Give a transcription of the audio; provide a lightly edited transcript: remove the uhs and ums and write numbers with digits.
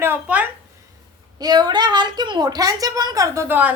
पण एवढे हाल की मोठ्यांचे पण करतो तो.